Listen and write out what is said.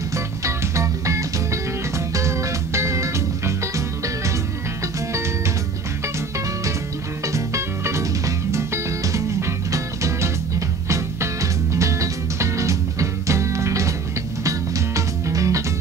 (no speech)